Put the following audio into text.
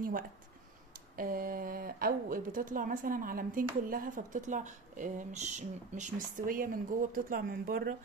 وقت، أو بتطلع مثلا على 200 كلها، فبتطلع مش مستوية من جوه، بتطلع من بره.